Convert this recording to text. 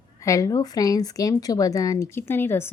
Hello friends, કેમ છો બધા? નિકિતાની રસોઈ.